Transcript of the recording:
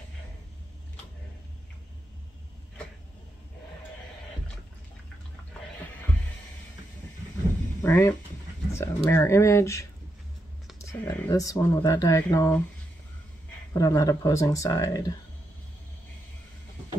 Right? So mirror image. So then this one with that diagonal, put on that opposing side.